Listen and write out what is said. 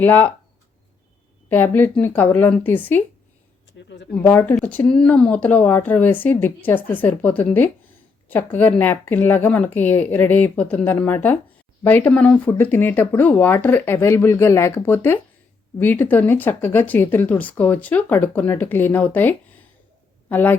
ఇలా ట్యాబ్లెట్ని కవర్లో తీసి బాటిల్ చిన్న మూతలో వాటర్ వేసి డిప్ చేస్తే సరిపోతుంది. చక్కగా నాప్కిన్ లాగా మనకి రెడీ అయిపోతుంది అనమాట. బయట మనం ఫుడ్ తినేటప్పుడు వాటర్ అవైలబుల్గా లేకపోతే వీటితోనే చక్కగా చేతులు తుడుచుకోవచ్చు, కడుక్కున్నట్టు క్లీన్ అవుతాయి. అలాగే.